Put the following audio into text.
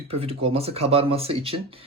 Pöfüdük olması, kabarması için.